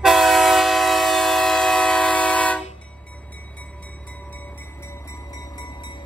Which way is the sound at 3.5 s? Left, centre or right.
Centre.